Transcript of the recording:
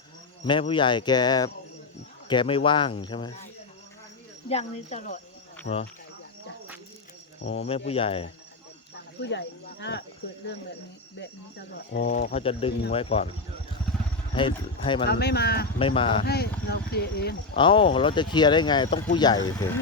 แม่ผู้ใหญ่แกไม่ว่างใช่ไหม อย่างนี้ตลอด เหรอ อ๋อแม่ผู้ใหญ่ ผู้ใหญ่ถ้าเกิดเรื่องแบบนี้แบบนี้ตลอด อ๋อเขาจะดึงไว้ก่อน ให้มัน เขาไม่มา ไม่มา ให้เราเคลียร์เอง เอ้าเราจะเคลียร์ได้ไงต้องผู้ใหญ่สิ